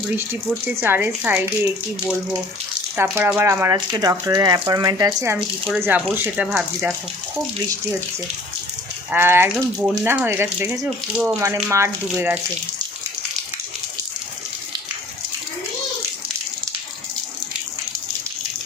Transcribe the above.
বৃষ্টি পড়ছে চারের সাইডে, কি বলবো। তারপর আবার আমার আজকে ডক্টরের অ্যাপয়েন্টমেন্ট আছে, আমি কি করে যাব সেটা ভাবছি। দেখো খুব বৃষ্টি হচ্ছে, একদম বন্যা হয়ে গেছে, দেখেছো? পুরো মানে মাঠ ডুবে গেছে।